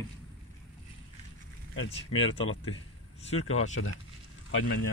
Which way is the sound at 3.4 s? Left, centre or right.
Left.